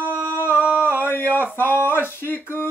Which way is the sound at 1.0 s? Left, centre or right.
Left.